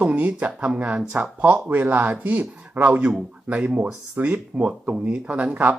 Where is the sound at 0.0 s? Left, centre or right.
Right.